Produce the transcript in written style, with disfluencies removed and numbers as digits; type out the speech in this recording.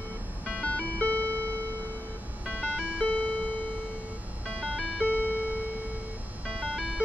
(no speech)